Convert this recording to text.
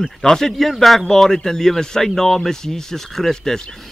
Daar's net een weg, waarheid en lewe. Sy naam is Jesus Christus.